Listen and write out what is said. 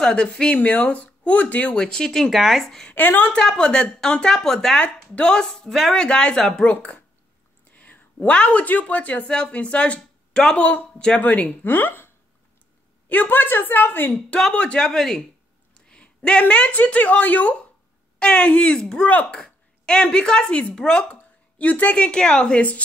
Of the females who deal with cheating guys, and on top of that, those very guys are broke. Why would you put yourself in such double jeopardy? You put yourself in double jeopardy. The man cheating on you and he's broke. And because he's broke, you taking care of his